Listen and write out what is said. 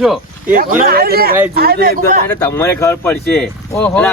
એ જે હોય તમે ખાલી જોજો એક જણા એટલે તમને ખબર પડશે. ઓહો. એટલે.